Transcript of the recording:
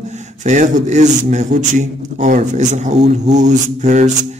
فياخد is ما ياخدش are، فإذا هقول whose purse.